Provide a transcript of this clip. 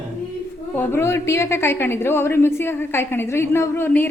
ಒಬ್ರು ಟಿವಿ ಹಾಕ ಕಾಯ್ಕೊಂಡಿದ್ರು, ಒಬ್ರು ಮಿಕ್ಸಿಗೆ ಹಾಕ ಕಾಯ್ಕೊಂಡಿದ್ರು, ಇನ್ನೊಬ್ರು ನೀರು.